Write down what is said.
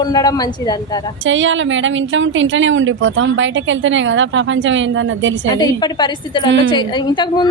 ఉండడం మంచిది అంటారా? చెయ్యాలి మేడం. ఇంట్లో ఉంటే ఇంట్లోనే ఉండిపోతాం, బయటకు వెళ్తేనే కదా ప్రపంచం ఏందన్నది తెలిసేది. అంటే ఇప్పటి పరిస్థితులలో ఇంతకు ముందు.